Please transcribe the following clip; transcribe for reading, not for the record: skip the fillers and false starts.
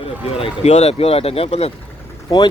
Pure item. Pure item કેમ કદાચ.